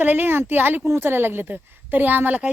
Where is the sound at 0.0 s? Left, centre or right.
Right.